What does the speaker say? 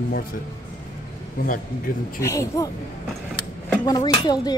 Worth it when I can get them cheaper. Hey, look. You want a refill, dear?